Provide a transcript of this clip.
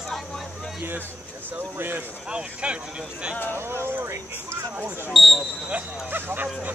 Yes. Yes. I was coaching.